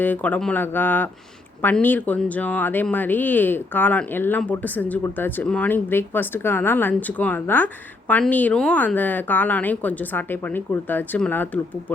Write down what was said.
குடமிளகா, பன்னீர் கொஞ்சம், அதே மாதிரி காளான் எல்லாம் போட்டு செஞ்சு கொடுத்தாச்சு. மார்னிங் பிரேக்ஃபாஸ்ட்டுக்கும் அதான், லஞ்சுக்கும் அதான். பன்னீரும் அந்த காளானையும் கொஞ்சம் சாட்டை பண்ணி கொடுத்தாச்சு, மிளகாத்தூள் உப்பு போட்டு.